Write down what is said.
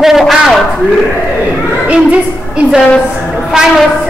Go out. In this is the final.